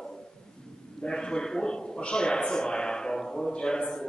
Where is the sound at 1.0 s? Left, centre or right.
Centre.